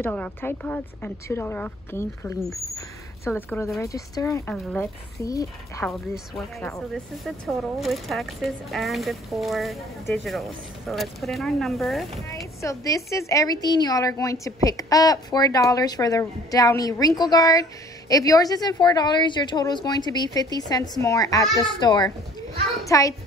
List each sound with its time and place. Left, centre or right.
0.0 s a woman's voice: centre
4.6 s speech: centre
5.2 s a woman's voice: centre
6.9 s speech: centre
12.6 s a woman's voice: centre